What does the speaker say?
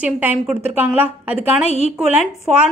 Time கொடுத்துருக்காங்களா? அதுக்கான equivalent.